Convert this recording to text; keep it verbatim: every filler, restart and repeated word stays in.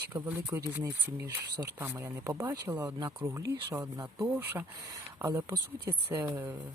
Великої різниці між сортами я не побачила, одна кругліша, одна товша, але по суті це.